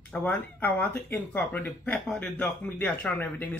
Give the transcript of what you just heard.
I want to incorporate the pepper, the duck meat, the achar and everything.